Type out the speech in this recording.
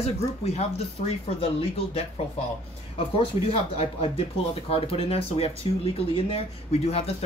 As a group, we have the 3 for the legal deck profile. Of course, we do have, I did pull out the card to put in there, so we have 2 legally in there. We do have the